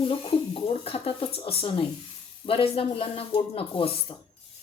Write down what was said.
मुलं खूप गोड खातातच असं नाही, बरेचदा मुलांना गोड नको असतं.